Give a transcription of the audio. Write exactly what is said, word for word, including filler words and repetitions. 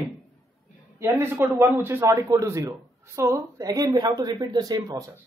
N is equal to one, which is not equal to zero. So again we have to repeat the same process.